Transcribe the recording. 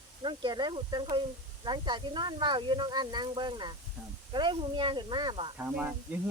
น้องเกดเลยหูจังค่อยหลังจากที่นอนเว้าอยู่น้องอันนั่งเบิ่งน่ะ ครับ ก็เลยหูเมียขึ้นมาบ่ ถามว่าอยู่